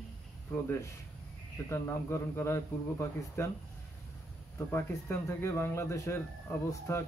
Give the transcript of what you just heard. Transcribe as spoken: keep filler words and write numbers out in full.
প্রদেশ, সেটার নামকরণ করা হয় পূর্ব পাকিস্তান। তো পাকিস্তান থেকে বাংলাদেশের অবস্থা।